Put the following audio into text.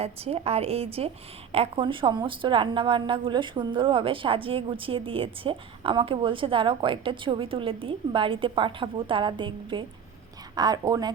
আছে। আর এই যে এখন সমস্ত রান্নাবান্নাগুলো সুন্দরভাবে সাজিয়ে গুছিয়ে দিয়েছে। আমাকে বলছে দাঁড়াও কয়েকটা ছবি তুলে দিই, বাড়িতে পাঠাবো, তারা দেখবে। আর ও।